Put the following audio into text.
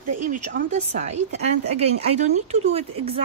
The image on the side, and again, I don't need to do it exactly.